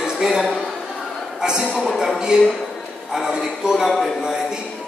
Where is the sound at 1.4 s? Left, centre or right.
Centre.